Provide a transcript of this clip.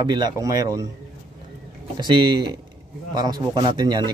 Kabila kung mayroon. Kasi para masubukan natin yan.